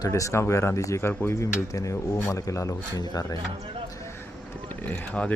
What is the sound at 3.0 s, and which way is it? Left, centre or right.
Speech, left.